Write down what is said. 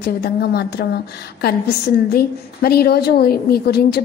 విధంగా మాత్రం కనిపిస్తుంది. మరి ఈరోజు మీ గురించి.